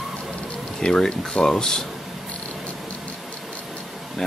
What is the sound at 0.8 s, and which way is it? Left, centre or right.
Speech, left.